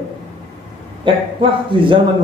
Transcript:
1,30,000 মানুহ।